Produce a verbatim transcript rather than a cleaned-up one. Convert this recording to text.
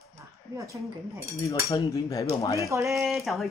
嗱，呢個春卷皮。呢個春卷皮喺邊度買啊？呢個咧就去。